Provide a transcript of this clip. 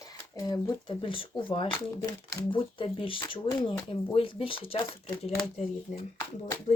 Будьте більш уважні, будьте більш чуйні і більше часу приділяйте рідним.